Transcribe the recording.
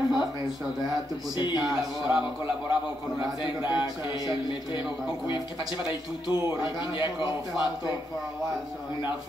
Sì, lavoravo, collaboravo con un'azienda che faceva dei tutori, quindi ecco, ho fatto una